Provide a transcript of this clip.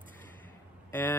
And